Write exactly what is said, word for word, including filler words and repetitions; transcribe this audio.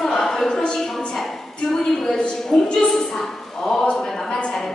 걸 크러쉬 경찰 두 분이 보여주신 공주수사. 어, 정말 만만치 않은.